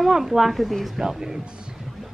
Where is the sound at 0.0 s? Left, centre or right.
Centre.